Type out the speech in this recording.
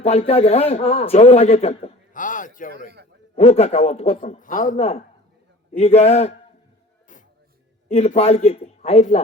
ಪಾಲ್ಕ್ಯಾಗ ಚೌರ ಆಗೈತೆ ಅಂತ. ಹ್ಞೂ ಕಾಕ, ಒಪ್ಕೋತಾನ. ಹೌದಾ? ಈಗ ಇಲ್ಲಿ ಪಾಲ್ಕಿ ಐತಿ. ಐತ್ಲ.